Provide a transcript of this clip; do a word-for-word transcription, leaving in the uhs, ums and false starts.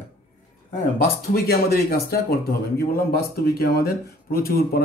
হ্যাঁ, বাস্তবিকে আমাদের এই কাজটা করতে হবে। আমি কি বললাম? বাস্তবিকে আমাদের প্রচুর।